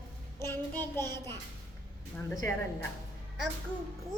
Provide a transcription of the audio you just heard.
നന്ദശേരല്ല.